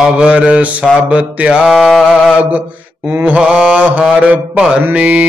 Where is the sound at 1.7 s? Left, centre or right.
Centre.